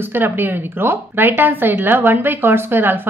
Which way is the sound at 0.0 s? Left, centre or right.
Right.